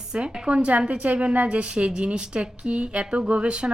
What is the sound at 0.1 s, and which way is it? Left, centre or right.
A woman's voice, right.